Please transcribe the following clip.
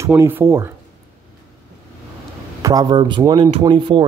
24. Proverbs 1 and 24.